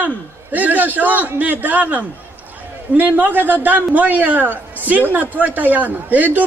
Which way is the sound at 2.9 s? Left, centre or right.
Right.